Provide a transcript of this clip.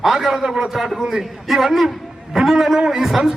ఆఖరంతా కూడా చాటుకుంది. ఇవన్నీ బిల్లులను ఈ సంస్థ.